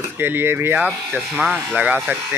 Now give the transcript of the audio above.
उसके लिए भी आप चश्मा लगा सकते।